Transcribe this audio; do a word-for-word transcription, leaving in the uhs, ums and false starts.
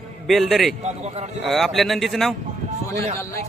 बेलदरे. अ, आपल्या नंदीचं नाव?